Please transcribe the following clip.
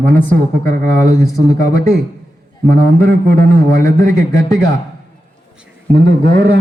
మనసు ఒక్కొక్కరు ఆలోచిస్తుంది కాబట్టి మనం అందరం కూడాను వాళ్ళిద్దరికీ గట్టిగా ముందు గౌరవ.